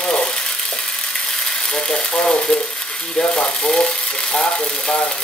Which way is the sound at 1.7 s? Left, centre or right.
Centre.